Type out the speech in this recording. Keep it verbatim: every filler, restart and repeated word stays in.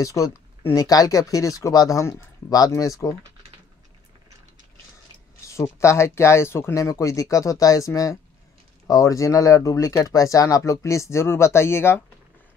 इसको निकाल के फिर इसको बाद हम बाद में इसको सूखता है क्या, ये सूखने में कोई दिक्कत होता है इसमें, ओरिजिनल या डुप्लीकेट पहचान आप लोग प्लीज़ ज़रूर बताइएगा।